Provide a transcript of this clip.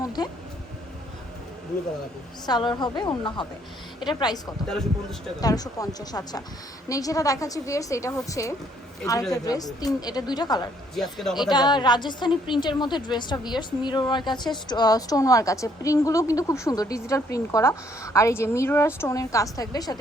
মধ্যে। Blue colour আপু। সালোয়ার হবে, ওড়না হবে। এটার প্রাইস কত? 1350 টাকা। 1350। আচ্ছা, নেক্সট যেটা দেখাচ্ছি ভিউয়ার্স, এটা হচ্ছে আরেকটা এই দুইটা দেখেন ড্রেস। আপু। তিন, এটা দুইটা কালার। জি, আজকে এটা এটা রাজস্থানি প্রিন্টের মধ্যে ড্রেসটা viewers, mirror work আছে, স্টোন ওয়ার্ক আছে। প্রিন্টগুলো কিন্তু খুব সুন্দর, ডিজিটাল প্রিন্ট করা। আর এই যে মিরর আর স্টোনের কাজ থাকবে সাথে।